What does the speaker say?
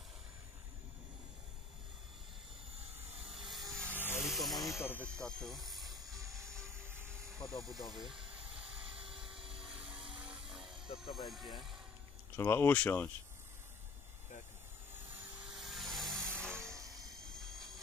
No i to monitor wyskoczył. Pod obudowy. Co to będzie? Trzeba usiąść. Czekaj.